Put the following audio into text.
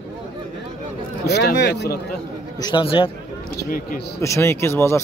3dan ziyod so'rabdi. 3dan ziyod? 3200. 3200 bozor.